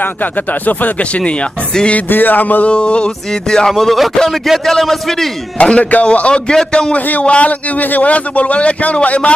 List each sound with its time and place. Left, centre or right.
0.0 s a man's voice: left; by 2.0 s centre
2.0 s music: left
2.7 s speech: left; by 5.3 s centre
5.6 s a man's voice: left